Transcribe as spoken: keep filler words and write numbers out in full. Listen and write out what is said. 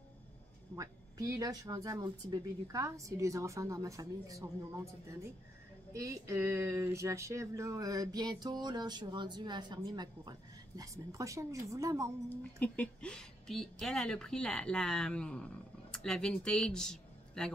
Ouais. Puis là, je suis rendue à mon petit bébé Lucas. C'est des enfants dans ma famille qui sont venus au monde cette année. Et euh, j'achève là, euh, bientôt, là, je suis rendue à fermer ma couronne. La semaine prochaine, je vous la montre. Puis elle, elle a pris la, la, la vintage. La